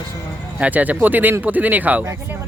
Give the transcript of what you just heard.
আচ্ছা আচ্ছা, প্রতিদিনই খাও?